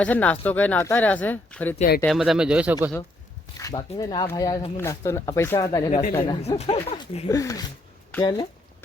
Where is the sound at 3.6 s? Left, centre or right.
Centre.